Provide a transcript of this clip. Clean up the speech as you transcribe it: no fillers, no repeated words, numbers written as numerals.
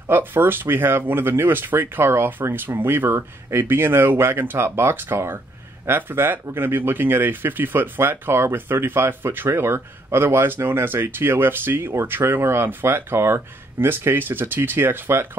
Up first, we have one of the newest freight car offerings from Weaver, a B&O wagon top boxcar. After that, we're going to be looking at a 50-foot flat car with 35-foot trailer, otherwise known as a TOFC or trailer on flat car. In this case, it's a TTX flat car.